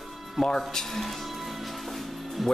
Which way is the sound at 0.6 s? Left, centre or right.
Centre.